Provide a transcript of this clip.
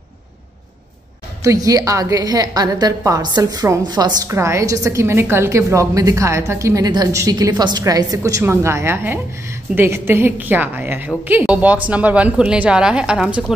तो ये आ गए हैं another parcel from FirstCry. जैसा कि मैंने कल के व्लॉग में दिखाया था कि मैंने धनश्री के लिए फर्स्ट क्राई से कुछ मंगाया है, देखते हैं क्या आया है। ओके, तो बॉक्स नंबर 1 खुलने जा रहा है, आराम से खोल।